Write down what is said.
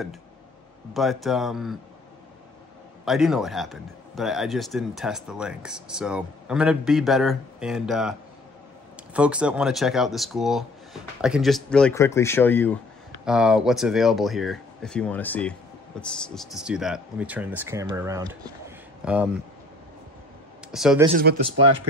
But I do know what happened, but I just didn't test the links. So I'm gonna be better, and folks that want to check out the school, I can just really quickly show you what's available here if you want to see. Let's just do that. Let me turn this camera around. So this is what the splash page.